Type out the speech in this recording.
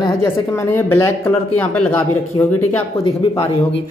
है। जैसे कि मैंने ये ब्लैक कलर की यहाँ पे लगा भी रखी होगी, ठीक है, आपको दिख भी पा रही होगी।